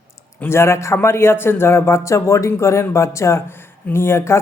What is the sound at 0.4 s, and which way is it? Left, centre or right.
Speech, left.